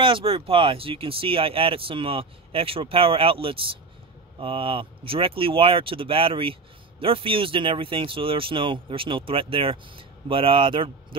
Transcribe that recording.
Raspberry Pi, as you can see, I added some extra power outlets directly wired to the battery. They're fused and everything, so there's no threat there. But they're